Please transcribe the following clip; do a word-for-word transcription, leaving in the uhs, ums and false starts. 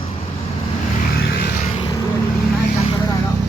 เรือดีๆนะจำกันไม่ได้แล้ว